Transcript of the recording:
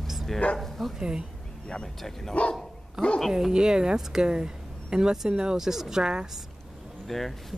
Yeah. Okay. Yeah, I've been taking those. Okay, yeah, that's good. And what's in those? Just grass? There?